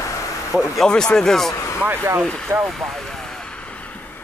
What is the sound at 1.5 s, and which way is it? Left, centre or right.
Vehicle, left.